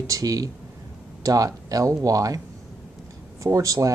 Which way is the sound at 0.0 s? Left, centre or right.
Right.